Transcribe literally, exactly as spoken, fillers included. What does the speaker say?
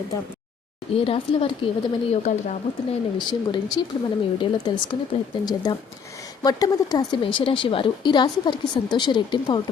ఏ రాశుల వారికి ఏ విధమైన యోగాలు రాబోతున్నాయనే విషయం గురించి ఇప్పుడు మనం ఈ వీడియోలో తెలుసుకునే ప్రయత్నం చేద్దాం. మొట్టమొదటి రాశి మేషరాశి వారు. ఈ రాశి వారికి సంతోష రెట్టింపు అవటం.